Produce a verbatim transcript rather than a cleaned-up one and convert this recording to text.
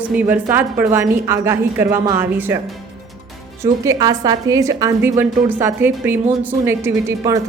વરસાદ પડવાની આગાહી કરવામાં આવી છે. જો કે આ સાથે જ આંધી વંટોળ સાથે પ્રીમોન્સૂન એક્ટિવિટી પણ.